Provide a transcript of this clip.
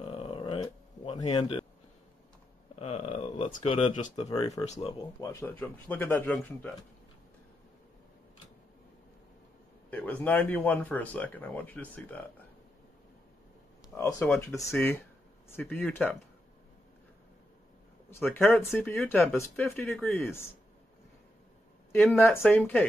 All right, one-handed. Let's go to just the very first level. Watch that junction. Look at that junction temp. It was 91 for a second. I want you to see that. I also want you to see CPU temp. So the current CPU temp is 50 degrees in that same case.